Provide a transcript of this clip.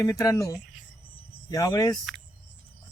मित्रांनो, यावेळेस.